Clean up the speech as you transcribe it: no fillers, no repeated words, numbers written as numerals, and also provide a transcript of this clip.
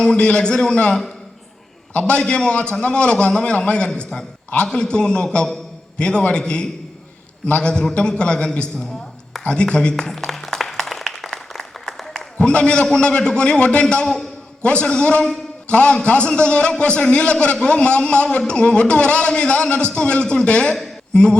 ఉండి లగ్జరీ ఉన్న అబ్బాయికి ఏమో ఆ చందమామలో ఒక అందమైన అమ్మాయి కనిపిస్తాను. ఆకలితో ఉన్న ఒక పేదవాడికి నాకు అది రొట్టె ముక్కలా కనిపిస్తుంది. అది కవిత్వం. కుండ మీద కుండ పెట్టుకొని ఒడ్డంటావు, కోసడి దూరం కాసంత దూరం కోసడి నీళ్ళ కొరకు మా అమ్మ ఒడ్డు వరాల మీద నడుస్తూ వెళ్తుంటే నువ్వు.